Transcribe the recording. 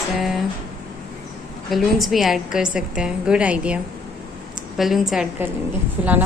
Balloons भी add कर सकते हैं, good idea. Balloons add कर लेंगे, फुलाना।